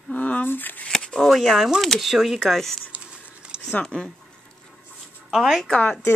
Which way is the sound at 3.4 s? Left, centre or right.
Centre.